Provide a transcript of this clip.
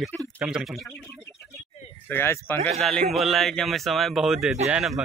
तो guys Pankaj darling बोल रहा है कि हमें समय बहुत दे दिया है ना।